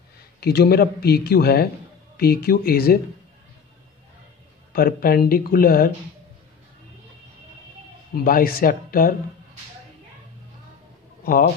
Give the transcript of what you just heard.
कि जो मेरा PQ है, PQ is perpendicular bisector of।